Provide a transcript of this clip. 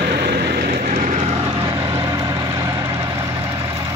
(no speech)